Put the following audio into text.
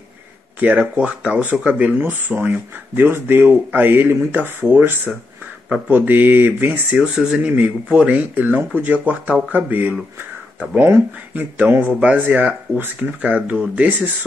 Que era cortar o seu cabelo no sonho. Deus deu a ele muita força para poder vencer os seus inimigos, porém ele não podia cortar o cabelo, tá bom? Então eu vou basear o significado desse sonho.